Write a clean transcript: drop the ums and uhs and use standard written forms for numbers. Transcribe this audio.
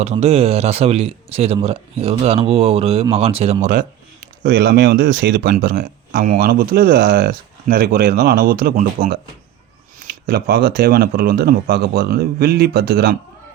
அது வந்து ரசவெள்ளி செய்த முறை. இது வந்து அனுபவ ஒரு மகான் செய்த முறை. இது எல்லாமே வந்து செய்து பயன்பெறுங்க. அவங்க அனுபவத்தில் இது நிறைய குறை இருந்தாலும் அனுபவத்தில் கொண்டு போங்க. இதில் பார்க்க தேவையான பொருள் வந்து நம்ம பார்க்க போகிறது வந்து வெள்ளி 10 கிராம்.